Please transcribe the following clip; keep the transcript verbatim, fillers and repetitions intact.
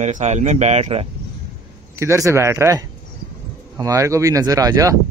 मेरे ख्याल में बैठ रहा है। किधर से बैठ रहा है, हमारे को भी नजर आ जा।